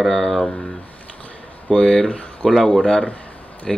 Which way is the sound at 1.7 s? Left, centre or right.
Left.